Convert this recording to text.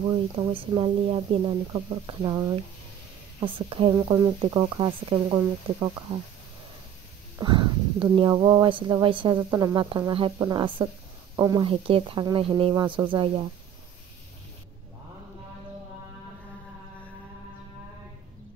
Tongwi se manliya Binani khobor khwnawi. Aswk khai mokol muktwi kokha, aswk khai mokol muktwi kokha. Duniya o waisa le waisa jotono ma thangnai, hai phano aswk omo hai khe thangnai hinwi uansukjakya.